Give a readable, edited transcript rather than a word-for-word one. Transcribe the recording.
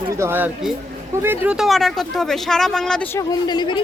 সুবিধা হয় আর কি। খুবই দ্রুত অর্ডার করতে হবে, সারা বাংলাদেশে হোম ডেলিভারি।